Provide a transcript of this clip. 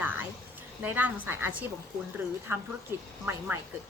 าย ในด้านของสายอาชีพของคุณ หรือทำธุรกิจใหม่ ๆ เกิด